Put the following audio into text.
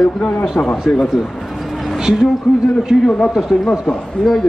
良くなりましたか、生活。史上空前の給料になった人いますか？いない。